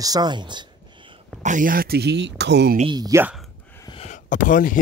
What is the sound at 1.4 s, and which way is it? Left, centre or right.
Speech, right.